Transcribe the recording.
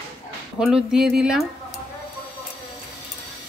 হলুদ দিয়ে দিলাম।